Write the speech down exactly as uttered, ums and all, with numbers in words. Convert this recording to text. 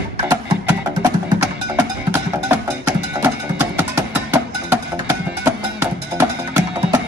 (no speech)